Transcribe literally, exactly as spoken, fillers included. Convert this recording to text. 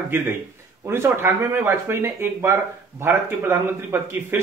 गिर गई। उन्नीस सौ अट्ठानवे में वाजपेयी ने एक बार भारत के प्रधानमंत्री पद की फिर।